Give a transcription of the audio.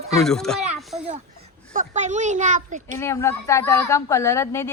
હું જોતા. આપો જો પપ્પા, હું એને આપે. એને એમના તડકામાં કલર જ નહીં.